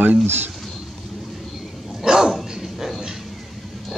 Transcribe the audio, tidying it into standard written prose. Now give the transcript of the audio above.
Lines.